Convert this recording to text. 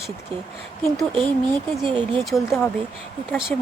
কিন্তু এই মেয়েকে যে এড়িয়ে চলতে হবে এটা সে।